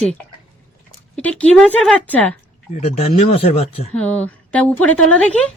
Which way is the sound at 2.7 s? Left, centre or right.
Left.